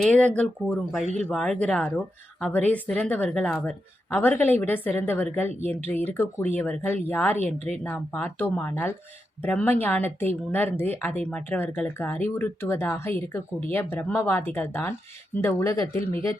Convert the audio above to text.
வேதங்கள் கூறும் வழியில் வாழ்கிறாரோ அவரே சிறந்தவர்கள் ஆவர். அவர்களை விட சிறந்தவர்கள் என்று இருக்கக்கூடியவர்கள் யார் என்று நாம் பார்த்தோமானால், பிரம்ம ஞானத்தை உணர்ந்து அதை மற்றவர்களுக்கு அறிவுறுத்துவதாக இருக்கக்கூடிய பிரம்மவாதிகள் தான் இந்த உலகத்தில் மிகச்.